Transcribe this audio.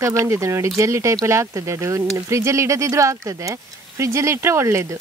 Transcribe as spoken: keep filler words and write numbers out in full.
ಬಂದಿದೆ ನೋಡಿ, ಜೆಲ್ಲಿ ಟೈಪಲ್ಲಿ ಆಗ್ತದೆ ಅದು. ಫ್ರಿಜ್ಜಲ್ಲಿ ಇಡದಿದ್ರೂ ಆಗ್ತದೆ, ಫ್ರಿಜ್ಜಲ್ಲಿ ಇಟ್ಟರೆ ಒಳ್ಳೆಯದು.